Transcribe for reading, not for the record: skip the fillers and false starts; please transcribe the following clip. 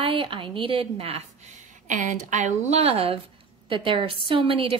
I needed math. And I love that there are so many different